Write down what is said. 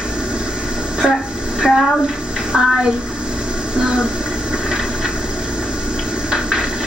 Proud, I love.